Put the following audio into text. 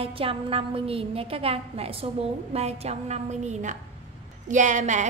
350.000 nha các anh. Mã số 4 350.000 ạ. Và mã.